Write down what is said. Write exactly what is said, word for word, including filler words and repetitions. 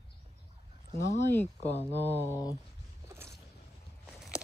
ないかな。